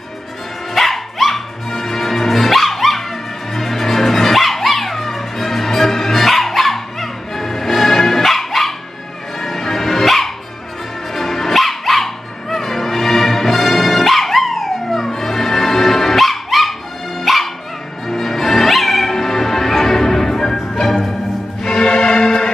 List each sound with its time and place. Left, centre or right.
0.7 s dog: centre
9.4 s music: centre
11.1 s dog: centre
18.0 s music: centre